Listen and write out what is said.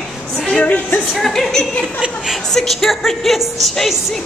Security is chasing.